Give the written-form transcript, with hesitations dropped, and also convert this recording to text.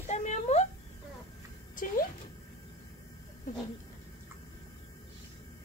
Mi amor. ¿Sí?